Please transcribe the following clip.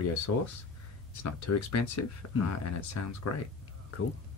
Source. It's not too expensive, and it sounds great. Cool.